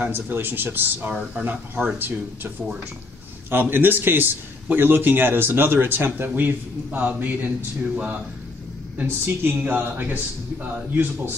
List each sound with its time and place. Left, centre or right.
0.0 s a man's voice: right
9.0 s a man's voice: right